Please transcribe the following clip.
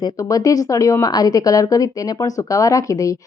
તો બધી જ સળીઓમાં આ રીતે કલર કરી તેને પણ સુકાવા રાખી દઈએ.